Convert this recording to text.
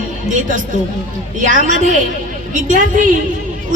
देत असतो. यामध्ये विद्यार्थी.